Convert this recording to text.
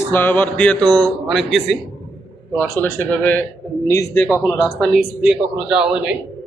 Flyover দিয়ে তো অনেক গেছি, তো আসলে সেভাবে নিচ দিয়ে কখনো, রাস্তার নিচ দিয়ে কখনো যাওয়া হয় নাই।